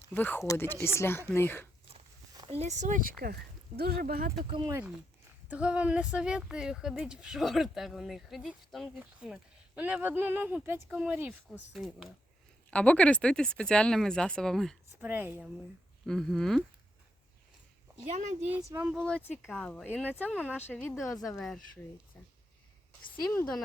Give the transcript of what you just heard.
Виходить після них. В лісочках дуже багато комарів. Того вам не советую ходити в шортах у них, ходіть в тонких штанах. Мене в одну ногу п'ять комарів вкусило. Або користуйтесь спеціальними засобами. Спреями. Угу. Я надіюсь, вам було цікаво. І на цьому наше відео завершується. Всім до